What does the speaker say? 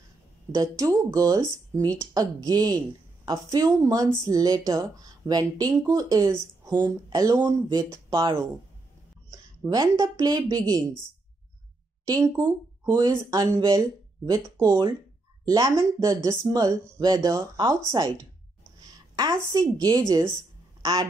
The two girls meet again a few months later when Tinku is home alone with Paro. When the play begins, Tinku, who is unwell with cold, laments the dismal weather outside. As she gazes at